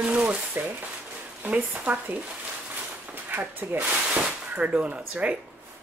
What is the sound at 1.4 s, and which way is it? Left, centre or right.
Speech, right.